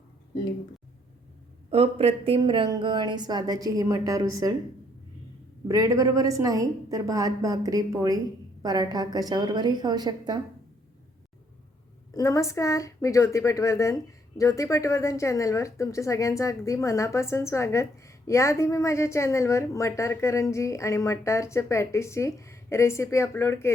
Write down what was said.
लिंबू. अप्रतिम रंग आणि स्वादाची ही मटार उसळ ब्रेडबरोबरच नाही तर भात, भाकरी, पोळी, पराठा कशाबरोबरही खाऊ शकता. नमस्कार, मी ज्योती पटवर्धन. ज्योती पटवर्धन चॅनलवर तुमच्या सगळ्यांचं अगदी मनापासून स्वागत. याआधी मी माझ्या चॅनलवर मटार करंजी आणि मटारच्या पॅटीसची रेसिपी अपलोड केली.